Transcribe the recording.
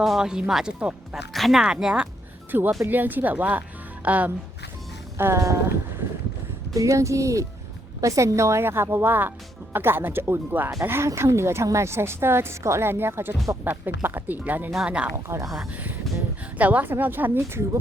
ก็หิมะจะตกแบบขนาดเนี้ย ถือว่าเป็นเรื่องที่แบบว่า เป็นเรื่องที่เปอร์เซ็นต์น้อยนะคะ เพราะว่าอากาศมันจะอุ่นกว่า แต่ถ้าทางเหนือทางแมนเชสเตอร์สกอตแลนด์เนี่ยเขาจะตกแบบเป็นปกติแล้วในหน้าหนาวของเขานะคะ แต่ว่าสำหรับฉันนี่ถือว่า